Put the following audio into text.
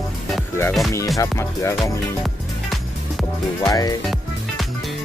มะเขือก็มีครับมะเขือก็มี ก็ปลูกไว้